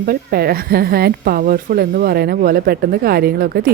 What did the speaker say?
And powerful എന്ന് പറയുന്ന പോലെ പെട്ടെന്ന് കാര്യങ്ങളൊക്കെ.